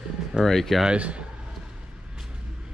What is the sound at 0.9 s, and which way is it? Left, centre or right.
Speech, right.